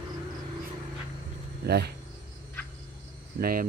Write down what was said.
Đây, nay em.